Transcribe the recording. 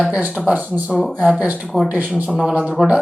Happiest persons, happiest quotations ఉన్న వాళ్ళందరూ కూడా.